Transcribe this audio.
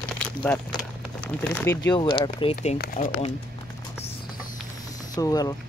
But on today's video, we are creating our own soil.